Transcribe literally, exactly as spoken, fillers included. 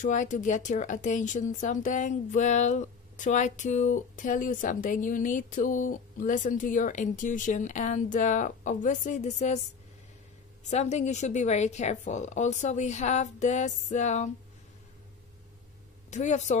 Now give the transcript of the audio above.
Try to get your attention. Something will try to tell you something. You need to listen to your intuition, and uh, obviously this is something you should be very careful. Also, we have this um, Three of Swords.